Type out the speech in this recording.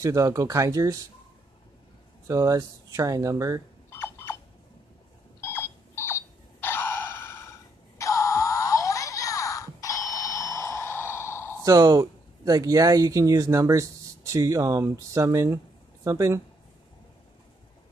To the Gokaigers. So let's try a number. So, like, yeah, you can use numbers to summon something.